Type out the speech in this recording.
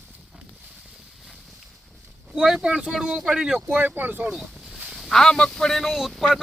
કોઈ પણ છોડવું ઉપાડી લ્યો, કોઈ પણ છોડવું, આ મગફળીનું ઉત્પાદન.